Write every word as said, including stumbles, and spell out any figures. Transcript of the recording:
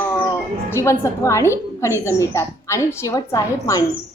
जीवनसत्व आणि खनिजं मिळतात. आणि शेवटचं आहे पाणी.